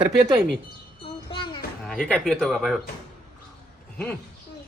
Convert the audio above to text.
तर पितोय मी. मग प्या ना. हा, हे काय पितो बाबा, हे बघ. हम्म.